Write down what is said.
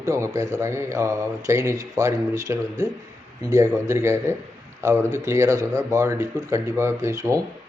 அவங்க பேசுகிறாங்க. Chinese foreign minister வந்து இந்தியாவுக்கு வந்திருக்காரு. அவர் வந்து கிளியராக சொல்கிறார், பார்டர் டிஸ்பியூட் கண்டிப்பாக பேசுவோம்.